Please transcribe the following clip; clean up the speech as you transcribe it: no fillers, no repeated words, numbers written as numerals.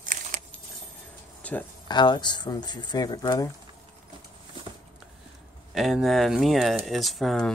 To Alex from Your Favorite Brother. And then Mia is from